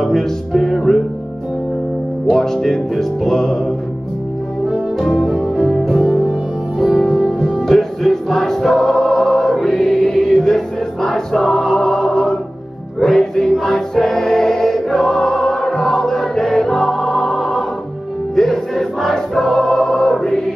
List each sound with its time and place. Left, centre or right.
0.0 s music: centre
2.2 s music: centre
4.6 s music: centre
9.8 s choir: centre
14.3 s music: centre